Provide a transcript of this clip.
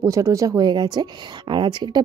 পোছা টোছা হয়ে গেছে। আর আজকে একটা